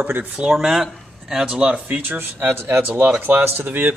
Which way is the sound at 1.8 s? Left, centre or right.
Right.